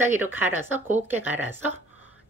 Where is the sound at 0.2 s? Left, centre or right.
Centre.